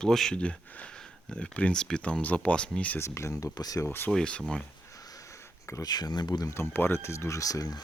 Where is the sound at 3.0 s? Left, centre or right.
Left.